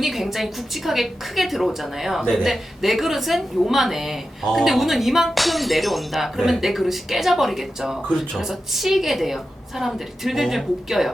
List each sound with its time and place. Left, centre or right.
0.0 s speech: centre
8.0 s speech: centre
8.4 s speech: centre